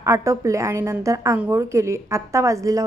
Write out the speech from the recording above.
आटोपले आणि नंतर आंघोळ केली. आत्ता वाजलेला.